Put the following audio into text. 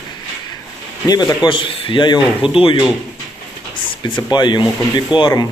Ніби також я його годую, підсипаю йому комбікорм.